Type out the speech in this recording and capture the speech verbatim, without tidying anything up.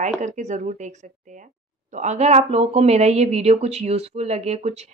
Try करके ज़रूर देख सकते हैं। तो अगर आप लोगों को मेरा ये वीडियो कुछ यूज़फुल लगे, कुछ।